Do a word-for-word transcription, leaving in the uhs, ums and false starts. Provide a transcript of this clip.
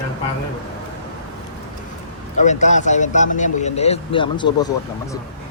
ยางปังเลย ก็เวนต้าใส่เวนต้ามันเนี่ยบ่เห็นเด้เนื้อมันสดบ่สดน่ะมันสิ